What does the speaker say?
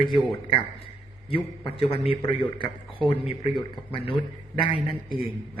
โยชน์กับ ยุคปัจจุบันมีประโยชน์กับคนมีประโยชน์กับมนุษย์ได้นั่นเอง